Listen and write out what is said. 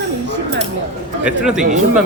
20만 명. 애틀랜타 20만.